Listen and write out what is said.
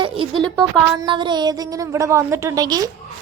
ഇതിലിപ്പോൾ കാണുന്നവർ ഏതെങ്കിലും ഇവിടെ വന്നിട്ടുണ്ടെങ്കിൽ.